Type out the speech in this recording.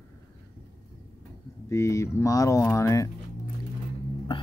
The model on it.